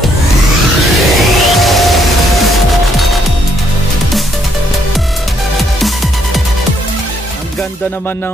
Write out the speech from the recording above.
Ang ganda naman ng